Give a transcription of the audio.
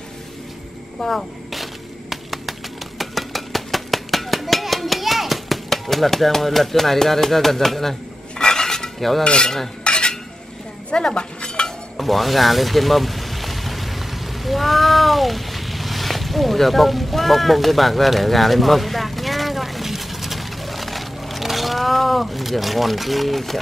Wow. Tôi lật ra, lật chỗ này ra dần dần chỗ này. Kéo ra dần chỗ này. Rất là bẩn. Bỏ gà lên trên mâm. Wow. Bây giờ bóc cái bạc ra để gà lên mâm. Bạc nha các bạn. Wow. Bây giờ ngon chứ.